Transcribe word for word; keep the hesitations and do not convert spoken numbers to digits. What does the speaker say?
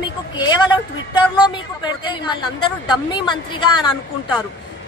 మీకు కేవలం ట్విట్టర్లో మీకు పెడితే మిమ్మల్ని అందరూ డమ్మీ మంత్రిగా అని అనుకుంటారు.